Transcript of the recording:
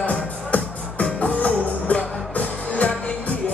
Rude boy, inna the.